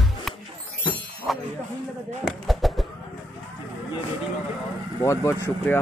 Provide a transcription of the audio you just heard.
बहुत बहुत शुक्रिया।